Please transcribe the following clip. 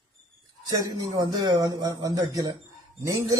சரி, நீங்க வந்து வந்து வைக்கல, நீங்களே.